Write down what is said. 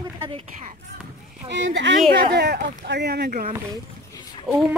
With other cats. And I'm brother of Ariana Grande. Oh.